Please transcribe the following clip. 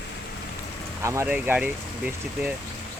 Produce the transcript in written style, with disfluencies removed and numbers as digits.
আমার এই গাড়ি বৃষ্টিতে।